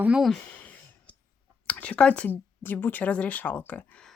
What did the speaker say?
Ну, чекають ці їбучі розрішалки.